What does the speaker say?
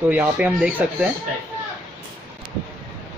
तो यहाँ पे हम देख सकते हैं।